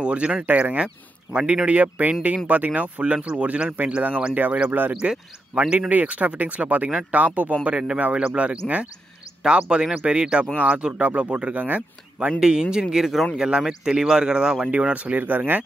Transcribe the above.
Original டயருங்க. வண்டியினுடைய பெயிண்டிங்னு பார்த்தீங்கன்னா full and full original பெயிண்டில் தாங்க வண்டி அவைலபிளாக இருக்குது. வண்டியினுடைய எக்ஸ்ட்ரா ஃபிட்டிங்ஸில் பார்த்தீங்கன்னா டாப்பு பம்பர் ரெண்டுமே அவைலபிளாக இருக்குங்க. டாப் பார்த்தீங்கன்னா பெரிய டாப்புங்க, ஆத்தூர் டாப்பில் போட்டிருக்காங்க. வண்டி இன்ஜின் கீர் கிரவுண்ட் எல்லாமே தெளிவாக இருக்கிறதா வண்டி ஓனர் சொல்லியிருக்காருங்க.